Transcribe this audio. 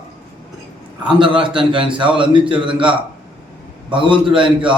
ఆంధ్ర రాష్ట్రానికి ఆయన సేవలు అందించే విధంగా భగవంతుడు ఆయనకి.